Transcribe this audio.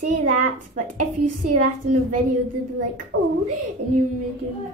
Say that, but if you say that in a video, they'll be like, oh, and you're making.